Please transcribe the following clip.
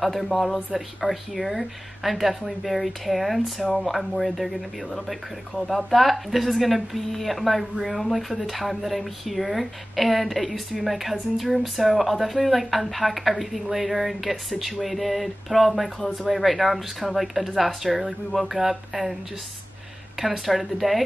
Other models that are here, I'm definitely very tan, so I'm worried they're gonna be a little bit critical about that. This is gonna be my room like for the time that I'm here, and it used to be my cousin's room, so I'll definitely like unpack everything later and get situated, put all of my clothes away. Right now I'm just kind of like a disaster. Like we woke up and just kind of started the day.